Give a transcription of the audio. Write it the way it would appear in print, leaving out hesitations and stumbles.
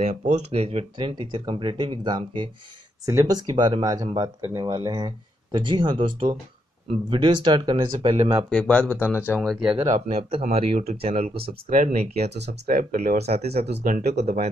Post graduate train teacher competitive exam के syllabus के बारे में आज हम बात करने वाले हैं। तो जी हाँ दोस्तों, वीडियो स्टार्ट करने से पहले मैं आपको एक बात बताना चाहूँगा कि अगर आपने अब तक हमारे यूट्यूब चैनल को सब्सक्राइब नहीं किया तो सब्सक्राइब कर ले और साथ ही साथ उस घंटे को दबाएं।